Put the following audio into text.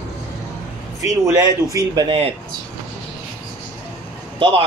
في الولاد وفي البنات. طبعا.